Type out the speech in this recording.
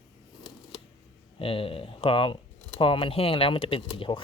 พอมันแห้งแล้วมันจะเป็นสี